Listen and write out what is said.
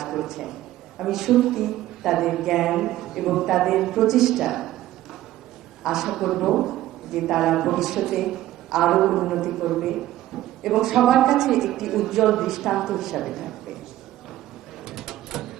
করছেন। আমি সত্যি তাদের জ্ঞান এবং তাদের প্রচেষ্টা আশা করব যে তারা ভবিষ্যতে আরও উন্নতি করবে এবং সবার কাছে একটি উজ্জ্বল দৃষ্টান্ত হিসাবে থাকবে।